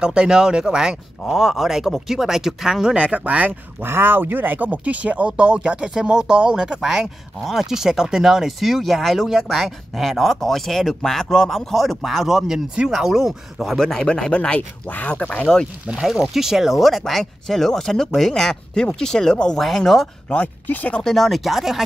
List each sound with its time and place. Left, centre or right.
0.0 s speech: centre
1.2 s speech: centre; by 3.5 s right
3.8 s speech: right; by 12.5 s centre
12.5 s speech: centre
13.7 s speech: centre
14.9 s speech: left
15.3 s speech: centre
15.9 s speech: centre
20.6 s speech: left
20.9 s speech: centre